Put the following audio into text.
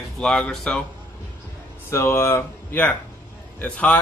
Vlog or so. So yeah, it's hot.